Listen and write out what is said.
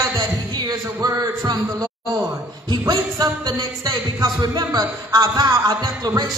That he hears a word from the Lord. He wakes up the next day because remember, our vow, our declaration.